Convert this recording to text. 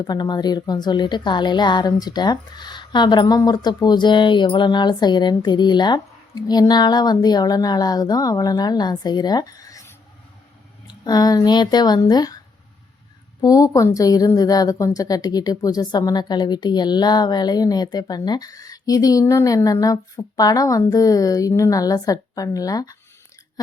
பண்ண மாதிரி இருக்கும்னு சொல்லிட்டு காலையில் ஆரம்பிச்சிட்டேன். பிரம்ம முகூர்த்த பூஜை எவ்வளோ நாள் செய்கிறேன்னு தெரியல. என்னால் வந்து எவ்வளோ நாள் ஆகுதோ அவ்வளோ நாள் நான் செய்கிறேன். நேற்றே வந்து பூ கொஞ்சம் இருந்தது, அதை கொஞ்சம் கட்டிக்கிட்டு பூஜை சாமானை கழுவிட்டு எல்லா வேலையும் நேற்றே பண்ணேன். இது இன்னொன்று என்னென்னா, படம் வந்து இன்னும் நல்லா செட் பண்ணல.